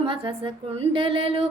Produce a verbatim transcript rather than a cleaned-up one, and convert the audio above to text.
మకస కొండలలో.